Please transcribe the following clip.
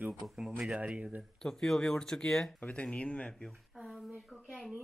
PU को कि mummy जा रही है उधर। तो पीयू अभी उठ चुकी है, अभी तक नींद में है पीयू। मेरे को क्या है, नींद।